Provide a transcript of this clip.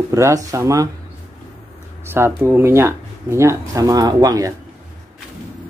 Beras sama satu minyak sama uang ya.